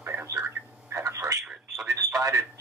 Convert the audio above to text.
Bands, they were getting kind of frustrated. So they decided